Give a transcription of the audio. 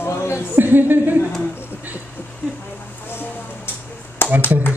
Walter.